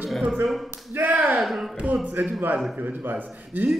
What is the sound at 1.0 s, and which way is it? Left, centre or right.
Speech, right.